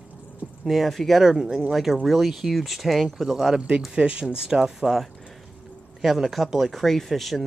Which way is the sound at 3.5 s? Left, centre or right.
Centre.